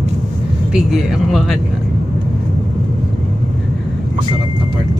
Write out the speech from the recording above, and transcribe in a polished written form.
Pigi ang bahala. Masarap na part.